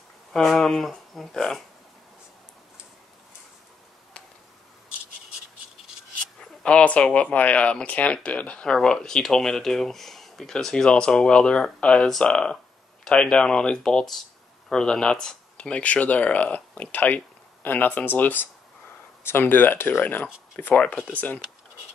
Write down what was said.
Okay. Also, what my mechanic did, or what he told me to do, because he's also a welder, is tighten down all these bolts, or the nuts, to make sure they're like tight and nothing's loose. So I'm gonna do that too right now, before I put this in.